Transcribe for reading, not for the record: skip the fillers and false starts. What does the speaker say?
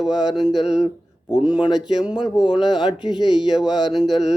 வாருங்கள். பொன்மனச் செம்மல் போல ஆட்சி செய்ய வாருங்கள்.